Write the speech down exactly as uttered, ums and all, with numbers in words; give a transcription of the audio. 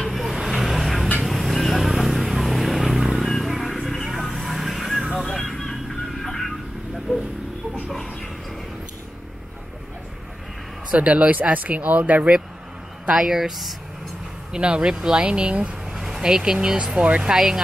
So Daloy is asking all the rip tires, you know, rip lining that he can use for tying.